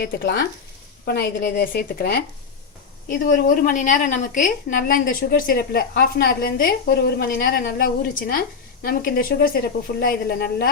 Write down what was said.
சேர்த்துக்கலாம். இப்போ நான் இதில் இதை சேர்த்துக்கிறேன். இது ஒரு மணி நேரம் நமக்கு நல்லா இந்த சுகர் சிரப்பில் ஆஃப் அன் ஹவர்லேருந்து ஒரு மணி நேரம் நல்லா ஊறிச்சுன்னா நமக்கு இந்த சுகர் சிரப்பு ஃபுல்லாக இதில் நல்லா.